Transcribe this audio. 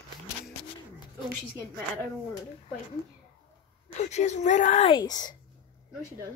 Oh, she's getting mad. I don't want her to bite me. She has red eyes. No, she doesn't.